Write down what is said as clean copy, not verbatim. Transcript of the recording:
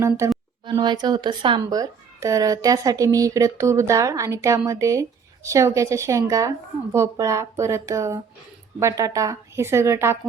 नंतर बनवायचं होतं सांबर. तर त्यासाठी मी इकडे तूर डाळ आणि त्यामध्ये शेवग्याच्या शेंगा, भोपळा, परत बटाटा हे सगळं टाकून.